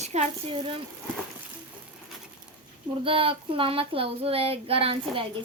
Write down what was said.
Çıkartıyorum. Burada kullanma kılavuzu ve garanti belgesi.